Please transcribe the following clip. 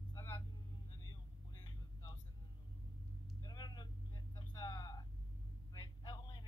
Saan natin, ano yung kukunin ng 12,000 na nanonood. Pero meron na, sa Red, ah, oo nga.